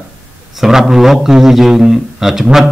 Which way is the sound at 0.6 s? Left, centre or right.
Centre.